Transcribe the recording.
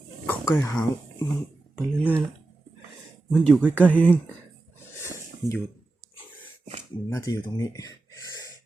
เข้าใกล้หางมันไปเรื่อยๆแล้ว มันอยู่ใกล้ๆเอง มันน่าจะอยู่ตรงนี้